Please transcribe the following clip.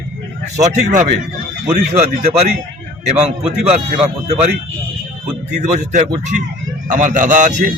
সঠিকভাবে পরিষেবা দিতে পারি এবং প্রতিবার সেবা করতে পারি। 30 বছর থেকে করছি। আমার দাদা আছে।